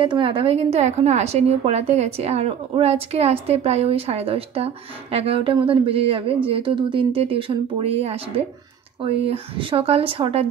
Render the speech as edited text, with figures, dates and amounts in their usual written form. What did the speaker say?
তোমার দাদাভাই কিন্তু এখনও আসেনি, ও পড়াতে গেছে। আর ওর আজকে আসতে প্রায় ওই 10:30 11টার মতন বেজে যাবে, যেহেতু 2-3টে টিউশন পড়িয়ে আসবে। ওই সকাল 6টার।